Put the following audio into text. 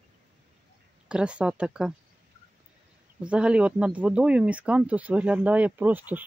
Краса така. Взагалі, от над водою міскантус виглядає просто.